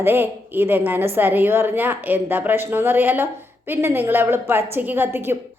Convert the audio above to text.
അതെ, ഇതെങ്ങനെ സരയു പറഞ്ഞാൽ എന്താ പ്രശ്നമെന്നറിയാലോ. പിന്നെ നിങ്ങളവൾ പച്ചയ്ക്ക് കത്തിക്കും.